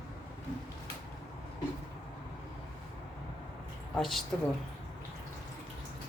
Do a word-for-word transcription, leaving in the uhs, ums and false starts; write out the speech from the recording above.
Açtı bu.